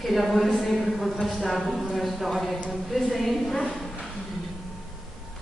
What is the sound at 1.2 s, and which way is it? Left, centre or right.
A woman's voice, centre.